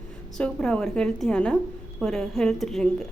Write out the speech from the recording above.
சூப்பராக ஒரு ஹெல்த்தியான ஒரு ஹெல்த் ட்ரிங்க்.